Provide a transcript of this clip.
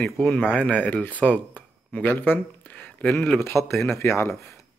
يكون معانا الصاج مجلفن، لأن اللي بيتحط هنا فيه علف.